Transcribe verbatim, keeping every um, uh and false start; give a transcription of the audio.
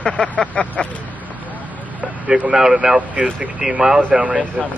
Vehicle now at an altitude of sixteen miles, downrange distance.